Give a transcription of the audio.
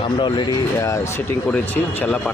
আমরা already setting করেছি ইনশাল্লাহ।